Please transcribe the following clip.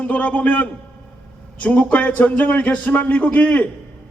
돌아보면 중국과의 전쟁을 결심한 미국이